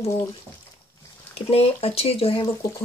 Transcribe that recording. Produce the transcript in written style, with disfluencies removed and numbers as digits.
वो कितने अच्छे जो है वो कुक।